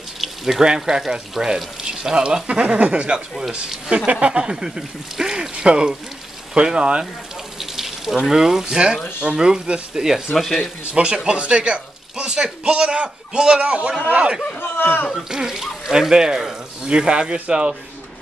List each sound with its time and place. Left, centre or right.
0.2 s water: centre
0.7 s a man's voice: centre; by 3.2 s right
4.3 s a man's voice: centre
7.5 s a man's voice: centre
10.3 s speech: centre
10.9 s a man's voice: right
14.6 s speech: left
15.2 s speech: centre